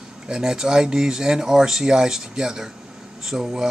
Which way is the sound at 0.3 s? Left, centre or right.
Centre.